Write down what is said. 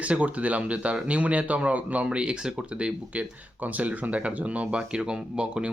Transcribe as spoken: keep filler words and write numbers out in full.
রে করতে দিলাম যে তার নিউমোনিয়া তো আমরা normally X ray করতে দিই বুকের কনসলিডেশন দেখার জন্য বা কীরকম ব্রঙ্কো।